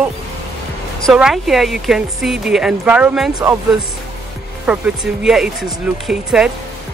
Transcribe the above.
So right here you can see the environment of this property, where it is located.